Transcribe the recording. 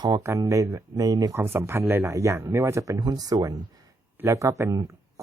อกันในความสัมพันธ์หลาย ๆ อย่าง ไม่ว่าจะเป็นหุ้นส่วน แล้วก็เป็น